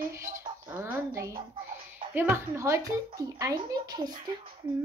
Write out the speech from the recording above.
Nicht, sondern den. Wir machen heute die eine Kiste.